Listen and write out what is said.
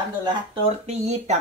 Las tortillitas.